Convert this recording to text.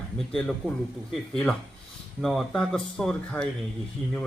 မ့ၢ်တဲလၢကိၣ်လူၤတူာ်သ့ၣ်သ့လီၤ. တၢ်ကစီၣ်တခါအံၤန့ၣ် ယဟံးန့ၢ်ဝ